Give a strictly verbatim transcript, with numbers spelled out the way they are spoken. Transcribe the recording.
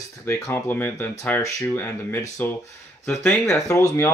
They complement the entire shoe and the midsole. The thing that throws me off